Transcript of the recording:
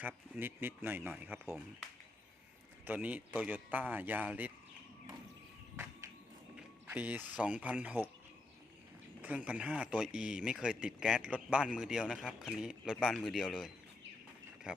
ครับนิดนิดหน่อยหน่อยๆครับผม ตัวนี้ Toyota Yaris ปี 2006 เครื่อง1,500ตัว E ไม่เคยติดแก๊สรถบ้านมือเดียวนะครับคันนี้รถบ้านมือเดียวเลย ครับ